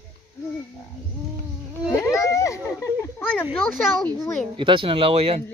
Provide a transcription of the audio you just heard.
Ano, blow siya og wind. Itaas ng laway yan.